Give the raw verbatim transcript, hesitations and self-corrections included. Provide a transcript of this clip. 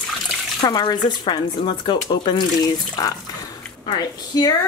from our Resist friends, and let's go open these up. All right, here